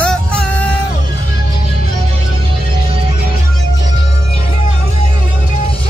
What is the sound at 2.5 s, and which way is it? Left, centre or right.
Music, right.